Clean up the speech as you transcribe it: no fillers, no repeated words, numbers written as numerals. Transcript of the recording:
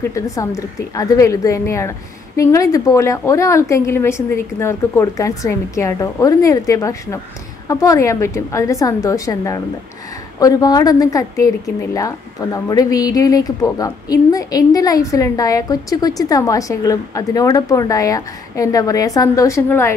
കിട്ടുന്ന സംതൃപ്തി അത് വലുത് തന്നെയാണ്. നിങ്ങളിതുപോലെ ഒരാൾക്കെങ്കിലും വിശന്നിരിക്കുന്നവർക്ക് കൊടുക്കാൻ ശ്രമിക്കുക കേട്ടോ, ഒരു നേരത്തെ ഭക്ഷണം. അപ്പോൾ അറിയാൻ പറ്റും അതിന്റെ സന്തോഷം എന്താണെന്ന്. ഒരുപാടൊന്നും കത്തിയിരിക്കുന്നില്ല. അപ്പോൾ നമ്മുടെ വീഡിയോയിലേക്ക് പോകാം. ഇന്ന് എന്റെ ലൈഫിലുണ്ടായ കൊച്ചു കൊച്ചു തമാശകളും അതിനോടൊപ്പം ഉണ്ടായ എന്താ പറയുക സന്തോഷങ്ങളുമായിട്ട്.